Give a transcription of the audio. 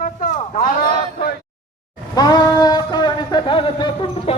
महाकारुणीचं.